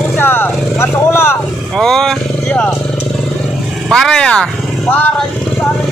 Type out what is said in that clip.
Udah, Matola. Oh. Iya. Parah ya? Parah itu sana.